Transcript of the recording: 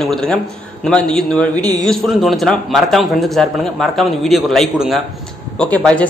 கொடுத்துருங்க. இந்த மாதிரி இந்த வீடியோ யூஸ்ஃபுல்னு தோணுச்சுன்னா மறக்காம ஃப்ரெண்ட்ஸுக்கு ஷேர் பண்ணுங்கள். மறக்காம இந்த வீடியோக்கு ஒரு லைக் கொடுங்க. Okay, bye.